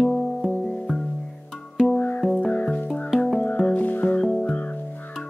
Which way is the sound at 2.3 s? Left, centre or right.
Left.